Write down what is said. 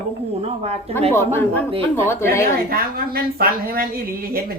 บ่ฮู้เนาะว่าจัง มันบอก ได๋ มันบอกว่าตัวใด เดี๋ยวให้ถามว่าแม่นฝันให้แม่นอีหลีเห็นเป็น